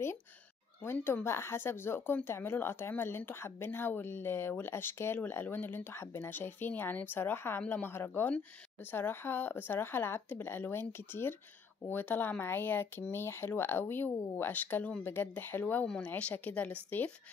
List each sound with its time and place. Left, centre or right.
0.9 s speech: left
7.9 s speech: left
15.6 s speech: centre